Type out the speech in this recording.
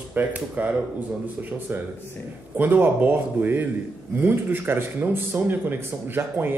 Prospecto o cara usando o social selling. Sim. Quando eu abordo ele, muitos dos caras que não são minha conexão já conhecem.